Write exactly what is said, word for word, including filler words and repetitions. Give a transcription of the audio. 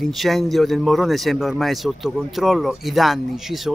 L'incendio del Morrone sembra ormai sotto controllo, i danni ci sono.